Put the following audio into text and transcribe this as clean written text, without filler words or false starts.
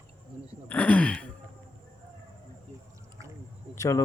চলো।